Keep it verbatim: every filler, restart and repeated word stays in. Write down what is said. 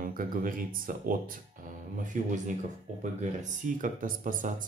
Как говорится, от мафиозников О Пэ Гэ России как-то спасаться.